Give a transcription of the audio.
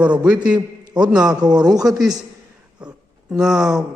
Робити однаково, рухатись на.